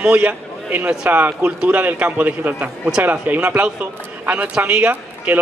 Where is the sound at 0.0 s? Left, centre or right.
Right.